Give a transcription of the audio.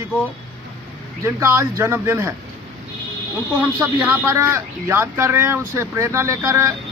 को, जिनका आज जन्मदिन है, उनको हम सब यहाँ पर याद कर रहे हैं, उनसे प्रेरणा लेकर।